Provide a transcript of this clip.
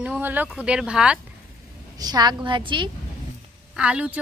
Menu হলো খুদের ভাত, শাক ভাজি, আলু।